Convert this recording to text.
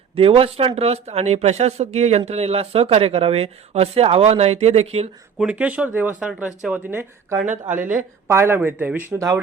देवस्थान ट्रस्ट आणि प्रशासकीय यंत्रणेला सहकार्य करावे असे आवाहन आहे ते देखील कुणकेश्वर देवस्थान ट्रस्टच्या वतीने करण्यात आलेले पाहायला मिळते. विष्णू धावडे.